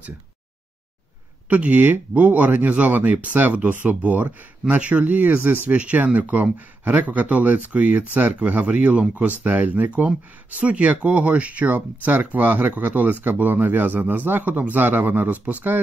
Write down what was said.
Тоді був організований псевдособор на чолі зі священником греко-католицької церкви Гавриїлом Костельником, суть якого, що церква греко-католицька була нав'язана Заходом, зараз вона розпускається.